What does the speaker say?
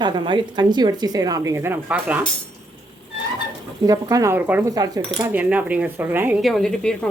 அந்த மாதிரி கஞ்சி வடித்து செய்யலாம் அப்படிங்கிறத நம்ம பார்க்கலாம். இந்த பக்கம் நான் ஒரு குழம்பு தாளிச்சு விட்டுருக்கேன். அது என்ன அப்படிங்கிறத சொல்கிறேன். இங்கே வந்துட்டு பீர்க்கம்.